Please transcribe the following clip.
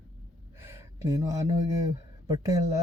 ನೀನು ಆನುವಿಗೆ ಬಟ್ಟೆ ಎಲ್ಲ.